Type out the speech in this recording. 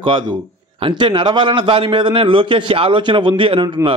కాదు. అంటే నడవాలన్న దాని మీదనే లోకేష్ ఆలోచన ఉంది అని అంటున్నారు.